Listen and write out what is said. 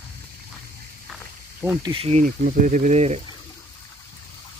Ponticini, come potete vedere.